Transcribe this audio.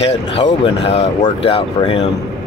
Het Houben, how it worked out for him.